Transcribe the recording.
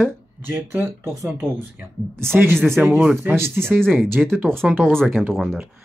7,99 экен. 8 десем болот, почти 8, 7,99 экен, туугандар.